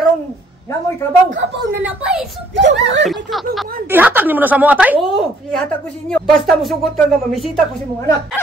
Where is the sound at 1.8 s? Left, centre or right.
Centre.